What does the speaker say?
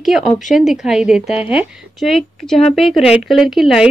के ऑप्शन दिखाई देता है जो एक जहाँ पे एक रेड कलर की लाइट।